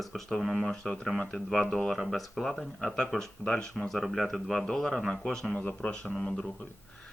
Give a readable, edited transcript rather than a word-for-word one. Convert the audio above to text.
Безкоштовно можете отримати 2 долара без вкладень, а також в подальшому заробляти 2 долара на кожному запрошеному другові.